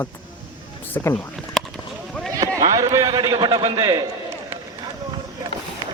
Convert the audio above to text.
Second one. அருமையாக அடிக்கப்பட்ட பந்து.